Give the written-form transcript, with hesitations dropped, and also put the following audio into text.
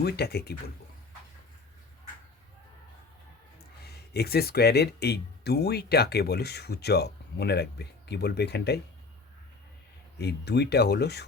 দুইটাকে কি বলবো? এক্স স্কোয়ারের এই দুইটাকে বলে সূচক। মনে রাখবে, কি বলবে এখানটায়? এই দুইটা হলো।